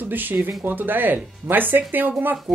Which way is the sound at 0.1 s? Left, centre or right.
Right.